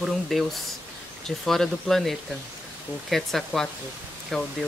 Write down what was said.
Por um deus de fora do planeta, o Quetzalcoatl, que é o deus.